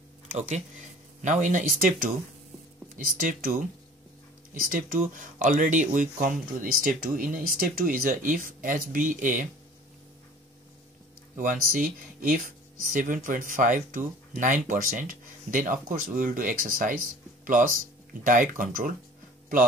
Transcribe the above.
Okay, now in a step 2 already we come to the step 2. In step 2 is a if HbA1c if 7.5 to 9%, then of course we will do exercise plus diet control plus.